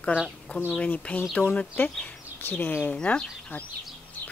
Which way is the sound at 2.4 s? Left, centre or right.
Left.